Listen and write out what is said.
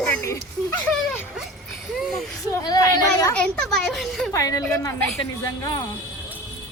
ఎంత భయం. ఫైనల్గా నన్ను అయితే నిజంగా.